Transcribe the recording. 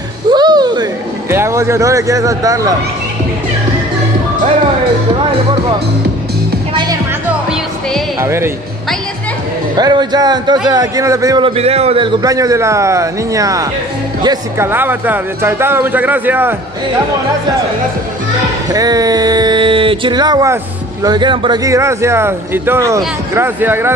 Uy, ya emocionó, que quiere soltarla. Bueno, baile, por favor. Que baile, hermano. ¿Y usted? A ver ahí. ¿Baile usted? Bueno, muchachos, entonces aquí nos despedimos los videos del cumpleaños de la niña Jessica, la Avatar de Chavetado. Muchas gracias. Gracias. Chirilaguas, los que quedan por aquí, gracias. Y todos, gracias, gracias.